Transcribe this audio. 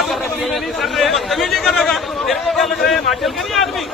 बदतमीजी करेगा, तेरे को क्या लग रहा है हिमाचल के नहीं आदमी?